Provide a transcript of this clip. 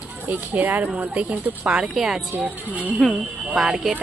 এই ঘেরার মধ্যে কিন্তু পার্কে আছে, পার্কে।